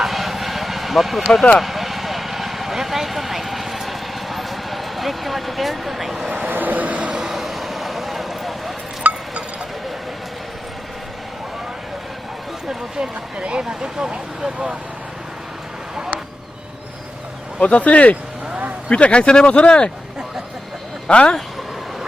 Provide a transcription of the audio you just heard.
মাত্র 6টা। ক্রেতাই তো নাই, দেখতে পাচ্ছি কেউ তো নাই। কি করবো, এইভাবে চলি, কি করবো? ও চাচি, পিঠা খাইছেন এবছরে? হ্যাঁ।